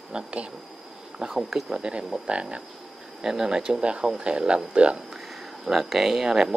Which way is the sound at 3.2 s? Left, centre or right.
Centre.